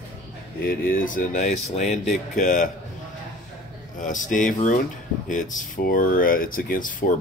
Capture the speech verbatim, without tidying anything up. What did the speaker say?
It is an Icelandic uh, uh, stave rune. It's for uh, it's against four.